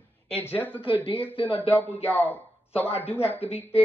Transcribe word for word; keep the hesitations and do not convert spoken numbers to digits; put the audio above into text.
And Jessica did send a double, y'all. So I do have to be fair.